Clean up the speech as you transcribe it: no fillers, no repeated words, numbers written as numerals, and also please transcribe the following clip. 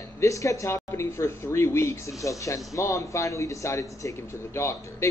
This kept happening for 3 weeks until Chen's mom finally decided to take him to the doctor. They